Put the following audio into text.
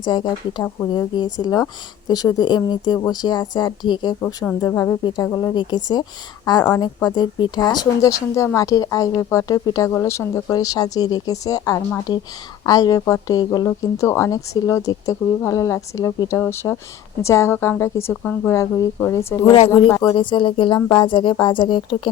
জায়গায় পিঠা পুড়েও গিয়েছিল। তো শুধু এমনিতে বসে আছে আর ঢেকে খুব সুন্দরভাবে পিঠাগুলো রেখেছে। আর অনেক পদের পিঠা সুন্দর সুন্দর মাটির আসবাবপত্র পিঠাগুলো সুন্দর করে সাজিয়ে রেখেছে। আর মাটির আসবাবপত্র এগুলো কিন্তু অনেক ছিল, দেখতে খুবই ভালো লাগছিল পিঠা উৎসব। যাই হোক, আমরা কিছুক্ষণ ঘোরাঘুরি করে চলে গেলাম বাজারে। বাজারে একটু।